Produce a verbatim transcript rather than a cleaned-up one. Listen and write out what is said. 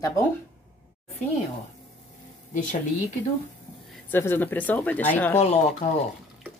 Tá bom? Assim, ó. Deixa líquido. Você vai fazendo a pressão ou vai deixar? Aí coloca, ó.